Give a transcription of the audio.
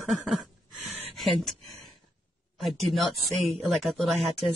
And I did not see, like I thought I had to